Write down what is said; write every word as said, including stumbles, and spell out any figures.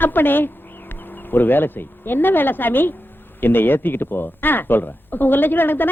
அப்பனே. ஒரு வேலை செய். என்ன வேலை சாமி? என்னை ஏத்திக்கிட்டு போ. ஆ. சொல்றேன். உங்க லட்சம் எனக்கு தானே.